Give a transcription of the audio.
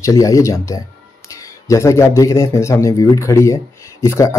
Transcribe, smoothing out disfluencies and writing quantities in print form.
चलिए आइए जानते हैं। जैसा कि आप देख रहे हैं मेरे सामने विविड खड़ी है। इसका